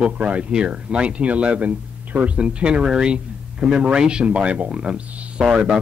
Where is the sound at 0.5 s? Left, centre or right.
Right.